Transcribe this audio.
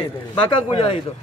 Bacán cuñadito.